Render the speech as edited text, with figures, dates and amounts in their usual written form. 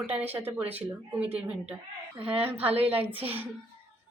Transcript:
ভুটানের সাথে পড়েছিল কুমিতে ইভেন্টটা। হ্যাঁ, ভালোই লাগছে।